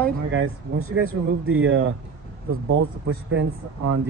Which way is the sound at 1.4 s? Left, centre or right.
Right.